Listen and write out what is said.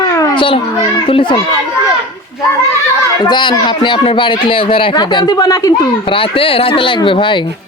চলো তুলি চলো, যান আপনি আপনার বাড়িতে লেগে রেখে দেন। দিব না কিন্তু। রাতে রাতে লাগবে ভাই।